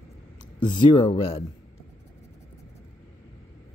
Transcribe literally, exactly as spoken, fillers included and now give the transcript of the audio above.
Zero red.